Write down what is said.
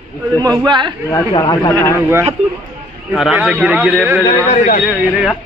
महुआ है। आराम से गिरे गिरे। गिरेगा।